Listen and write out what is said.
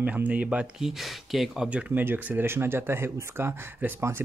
में हमने ये बात की कि एक ऑब्जेक्ट में जो एक्सेलरेशन आ जाता है उसका रिस्पॉन्सिबल।